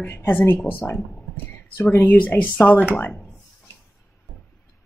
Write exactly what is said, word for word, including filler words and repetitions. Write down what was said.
has an equal sign. So we're gonna use a solid line.